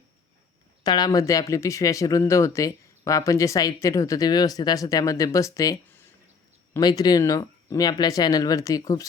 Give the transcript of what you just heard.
तळामध्ये आपली पिशवी अशी रुंद होते व आपण जे साहित्य ठेवतो ते व्यवस्थित असं त्यामध्ये बसते. मैत्रिणींनो, मी आपल्या चॅनलवरती खूप.